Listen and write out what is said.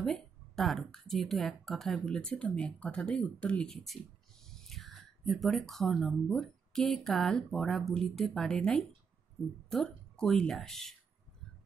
হবে তারক। যেহেতু এক কথায় বলেছে তো আমি এক কথাতেই উত্তর লিখেছি। এরপরে খ নম্বর, কে কাল পড়া বলিতে পারে নাই? উত্তর কৈলাস।